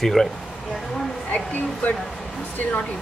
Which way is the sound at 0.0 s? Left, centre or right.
Centre.